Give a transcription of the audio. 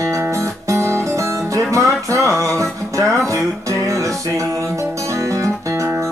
Take my trunk down to Tennessee.